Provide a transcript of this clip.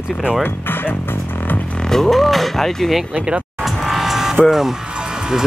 Bluetooth and it work? Yeah. Ooh, how did you link it up? Boom. This